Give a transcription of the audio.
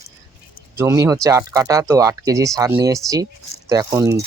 জমি হচ্ছে 8 কাঠা, তো 8 কেজি সার নিয়ে এসেছি। তো এখন।